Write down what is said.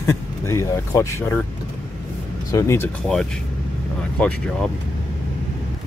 The clutch shutter. So it needs a clutch job.